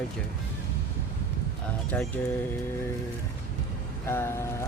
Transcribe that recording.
Charger.